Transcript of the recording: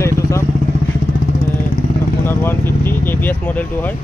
এইটো চাওক, আপোনাৰ 150 ABS মডেলটো হয়।